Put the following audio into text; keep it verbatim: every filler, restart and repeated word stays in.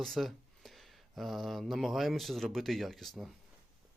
Все е, намагаємося зробити якісно.